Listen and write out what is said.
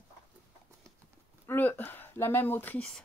La même autrice.